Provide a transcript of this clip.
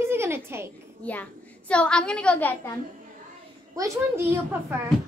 Is it going to take? Yeah. So I'm going to go get them. Which one do you prefer?